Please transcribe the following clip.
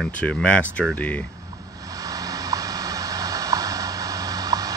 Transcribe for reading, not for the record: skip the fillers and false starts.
To master the.